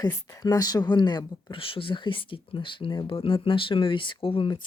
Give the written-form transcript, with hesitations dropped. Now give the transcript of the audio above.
Захист нашого неба. Прошу, захистіть наше небо над нашими військовими.